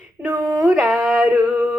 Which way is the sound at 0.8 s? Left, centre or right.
Centre.